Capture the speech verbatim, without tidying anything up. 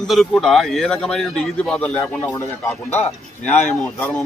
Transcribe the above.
అందరూ కూడా ఏ రకమైనటువంటి ఈది బాధలు లేకుండా ఉండడమే కాకుండా న్యాయము, ధర్మం.